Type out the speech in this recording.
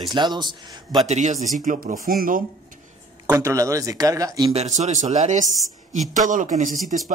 Aislados, baterías de ciclo profundo, controladores de carga, inversores solares y todo lo que necesites para